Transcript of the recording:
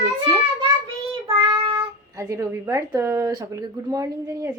আজ রবিবার, তো সকলকে গুড মর্নিং জানিয়ে।